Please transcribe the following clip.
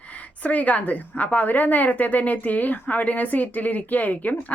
ശ്രീകാന്ത്. അപ്പോൾ അവർ നേരത്തെ തന്നെ എത്തി, അവരിങ്ങനെ സീറ്റിലിരിക്കുകയായിരിക്കും.